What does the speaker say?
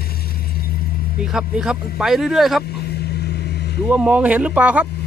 นี่ครับนี่ครับมันไปเรื่อยๆครับ ดูว่ามองเห็นหรือเปล่าครับ